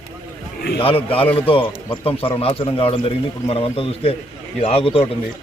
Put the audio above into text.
గాలులతో మొత్తం సర్వనాశనం కావడం జరిగింది. ఇప్పుడు మనం అంతా చూస్తే ఇది ఆగుతోటి ఉంది.